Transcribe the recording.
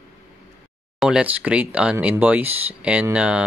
Now let's create an invoice and